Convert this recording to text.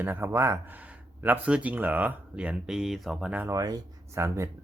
นะครับว่า รับซื้อจริงเหรอเหรียญปี 2531